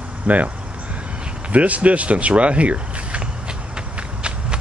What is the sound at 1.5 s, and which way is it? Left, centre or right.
Speech, right.